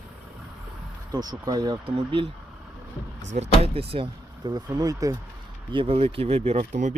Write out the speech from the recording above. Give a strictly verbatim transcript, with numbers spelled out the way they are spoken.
Хто шукає автомобіль, звертайтеся, телефонуйте. Є великий вибір автомобілів.